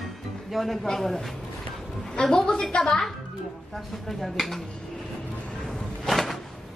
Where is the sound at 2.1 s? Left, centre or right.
Centre.